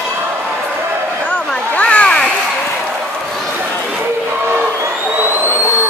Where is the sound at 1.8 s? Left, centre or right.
Left.